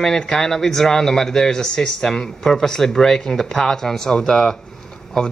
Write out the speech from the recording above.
I mean, it's random, but there is a system purposely breaking the patterns of the